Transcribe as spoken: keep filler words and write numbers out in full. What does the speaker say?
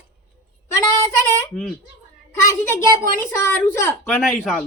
પણ આ છે ને હમ ખાસી જગ્યાએ પાણી સારું છે. કનાઈ સારું.